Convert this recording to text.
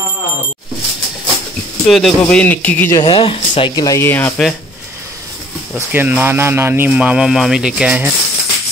तो ये देखो भाई निक्की की जो है साइकिल आई है यहाँ पे, उसके नाना नानी मामा मामी लेके आए हैं।